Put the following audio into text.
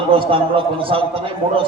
నాలుగో స్థానంలో కొనసాగుతున్నాయి. మూడో.